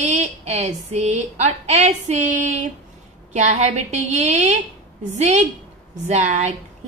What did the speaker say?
ऐसे और ऐसे। क्या है बेटे ये? Zig zag.